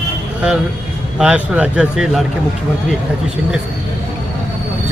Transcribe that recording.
तर महाराष्ट्र राज्याचे लाडके मुख्यमंत्री एकनाथजी शिंदे साहेब.